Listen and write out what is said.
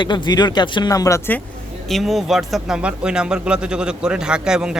একটা ভিডিওর caption number আছে, imo WhatsApp number, ওই নাম্বারগুলোতে যোগাযোগ করে ঢাকা এবং